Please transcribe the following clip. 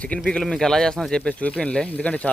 Chicken పీకులు మీకు ఎలా చేస్తున్నారో చెప్పేసి చూపించలే, ఎందుకంటే.